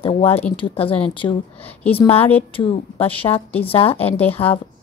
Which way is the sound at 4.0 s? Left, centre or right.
Centre.